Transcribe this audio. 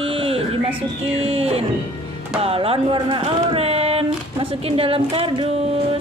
Dimasukin. Balon warna oranye, masukin dalam kardus.